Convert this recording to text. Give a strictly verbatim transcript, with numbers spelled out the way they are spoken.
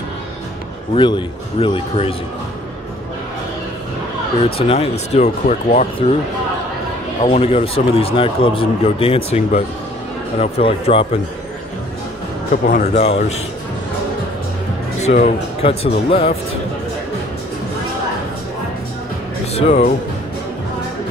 Really, really crazy. Here tonight, let's do a quick walkthrough. I want to go to some of these nightclubs and go dancing, but I don't feel like dropping a couple hundred dollars. So cut to the left. So.